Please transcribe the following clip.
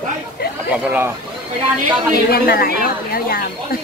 ปปล เวียนมาหลายรอบแล้วยาม